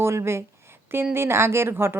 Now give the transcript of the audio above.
বলবে 3 দিন আগের ঘটনা।